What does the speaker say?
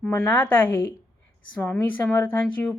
मनात आहे. स्वामी समर्थांची.